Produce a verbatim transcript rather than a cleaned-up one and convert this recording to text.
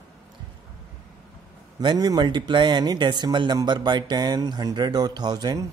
When we multiply any decimal number by ten, hundred or thousand,